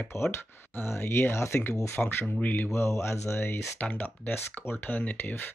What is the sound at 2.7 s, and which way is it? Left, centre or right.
Speech, left.